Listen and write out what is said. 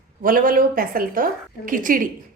ఉలవలు పెసలతో కిచిడి.